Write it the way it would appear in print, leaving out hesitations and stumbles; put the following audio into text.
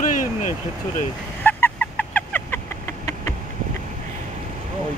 있네, 게토레이.